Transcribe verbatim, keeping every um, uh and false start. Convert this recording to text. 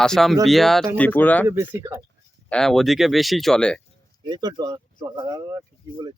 আসাম, বিহার, ত্রিপুরা। বেশি খায়। হ্যাঁ, ওদিকে বেশি চলে। এই তো ঠিকই বলেছে।